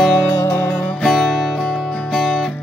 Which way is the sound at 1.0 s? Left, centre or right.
Centre.